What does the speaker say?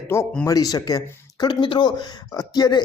તો મળી શકે. ખેડૂત મિત્રો, અત્યારે.